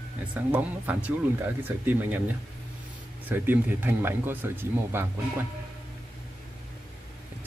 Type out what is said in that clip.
Sáng bóng nó phản chiếu luôn cả cái sợi tim anh em nhé. Sợi tim thì thanh mảnh, có sợi chỉ màu vàng quấn quanh.